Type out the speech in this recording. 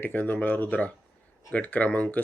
ठिकाणी तुम्हाला रुद्रा गट क्रमांक.